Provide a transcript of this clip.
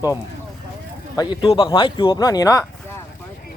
ต้ม ไปอีตูบักหอยจูบเนาะนี่เนาะ จ้าหอยจู